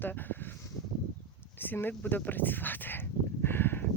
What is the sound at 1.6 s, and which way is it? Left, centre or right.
Speech, left.